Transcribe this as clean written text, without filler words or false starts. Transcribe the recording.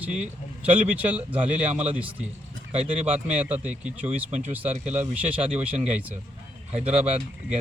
ची चलबिचल झालेली आम्हाला दिसते. काहीतरी बातम्या येतात आहे की 24-25 तारखेला विशेष अधिवेशन घ्यायचं, हैदराबाद.